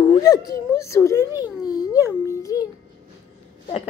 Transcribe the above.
Mira qué hermosura de niña, miren.